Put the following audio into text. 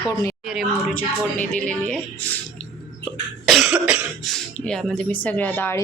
फोडणी, जिरे मोहरीची फोडणी दिलेली आहे. यामध्ये मी सगळ्या डाळी.